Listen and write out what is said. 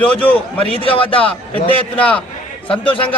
ఈరోజు మరి ఈద్గా వద్ద పెద్ద ఎత్తున సంతోషంగా.